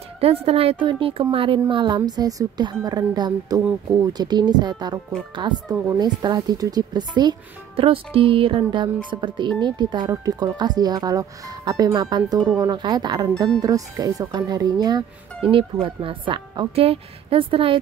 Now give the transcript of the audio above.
Dan setelah itu ini kemarin malam saya sudah merendam tungku. Jadi ini saya taruh kulkas tungku ini setelah dicuci bersih, terus direndam seperti ini, ditaruh di kulkas ya. Kalau ape mapan turu ngono kae tak rendam, terus keesokan harinya ini buat masak. Oke, dan setelah